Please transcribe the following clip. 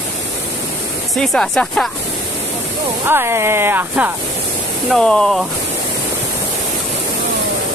Sisa, sa. Ay, no.